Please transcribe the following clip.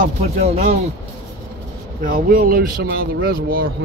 I'll put that on. Now I will lose some out of the reservoir.